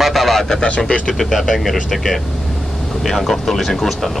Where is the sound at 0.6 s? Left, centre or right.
Left.